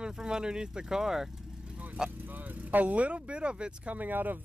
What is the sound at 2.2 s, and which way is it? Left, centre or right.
Speech, right.